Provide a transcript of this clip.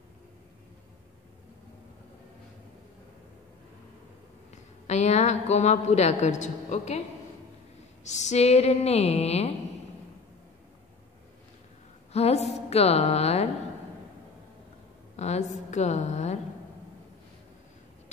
અહીંયા કોમા પૂરા કરજો. ઓકે, શેરને હસકર હસકર.